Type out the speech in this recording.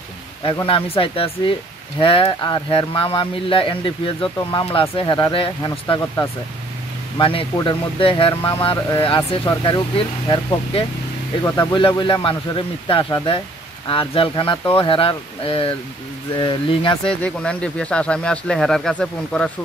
এখন আমি চাইতেছি হ্যাঁ আর হ্যার মামা মিল্লা এনডিপিএস যত মামলা আছে হেরারে হেনস্থা করতেছে, মানে কোর্টের মধ্যে হের মামার আছে সরকারি উকিল, হের পক্ষে এই কথা বইলা বইলা মানুষের মিথ্যা আশা দেয়। আর জেলখানা তো হেরার লিঙ্ক আছে, যে কোনো এনডিপিএস আসামি আসলে হেরার কাছে ফোন করার।